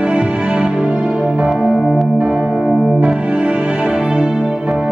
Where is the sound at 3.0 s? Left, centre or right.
Right.